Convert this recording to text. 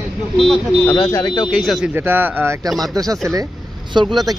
আমরা আছে আরেকটাও কেস আছিল, যেটা একটা মাদ্রাসা ছেলে সরগুলা থেকে।